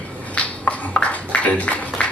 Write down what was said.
Title.